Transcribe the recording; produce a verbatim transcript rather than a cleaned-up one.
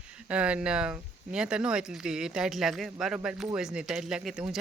અને ત્યાં તો ન એટલી ટાઈટ લાગે, બારોબાર બહુ જ નહીં ટાઈટ લાગે. તો હું.